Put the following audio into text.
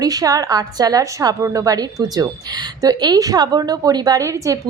ওড়িশার আটচালার সাবর্ণ বাড়ির পুজো। তো এই সাবর্ণ পরিবারের যে